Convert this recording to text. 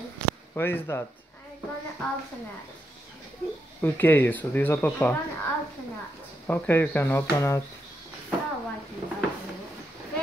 What is that? I'm gonna open it. O que é isso? Diz ao papá. I'm gonna open it. Ok, you can open it. Oh, I can open it.